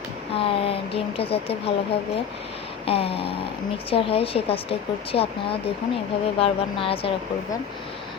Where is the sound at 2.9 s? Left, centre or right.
Left.